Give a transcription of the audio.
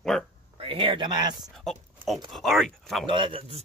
Where? Right here, dumbass. Oh, all right. I found one. No, that's